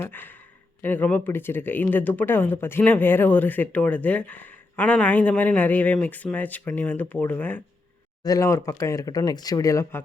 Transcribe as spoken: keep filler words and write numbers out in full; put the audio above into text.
எனக்கு ரொம்ப பிடிச்சிருக்கு. இந்த துப்பட்டா வந்து பார்த்திங்கன்னா வேறு ஒரு செட்டோடது. ஆனால் நான் இந்த மாதிரி நிறையவே மிக்ஸ் மேட்ச் பண்ணி வந்து போடுவேன். இதெல்லாம் ஒரு பக்கம் இருக்கட்டும், நெக்ஸ்ட் வீடியோவில் பார்க்கலாம்.